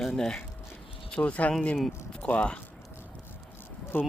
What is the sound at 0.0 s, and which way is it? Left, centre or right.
Speech, centre.